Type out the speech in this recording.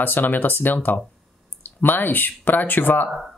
Acionamento acidental. Mas, para ativar